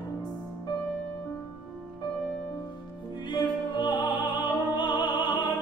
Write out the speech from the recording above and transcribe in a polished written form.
Wir